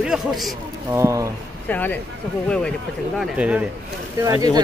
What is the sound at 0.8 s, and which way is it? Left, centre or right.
Speech, centre.